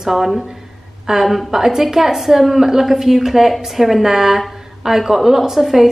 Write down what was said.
On. But I did get some, like a few clips here and there. I got lots of photos.